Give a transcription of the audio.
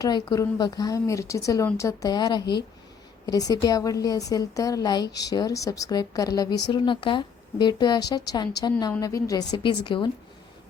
Try करून बघा. मिरचीचं लोणचं तयार आहे. रेसिपी आवडली असेल तर like, share, subscribe करायला विसरू नका. भेटूया अशा छान छान नवनवीन रेसिपीज घेऊन.